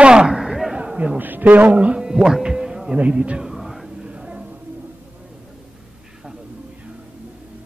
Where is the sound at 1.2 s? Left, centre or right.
Right.